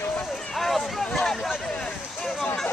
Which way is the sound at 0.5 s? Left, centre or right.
Centre.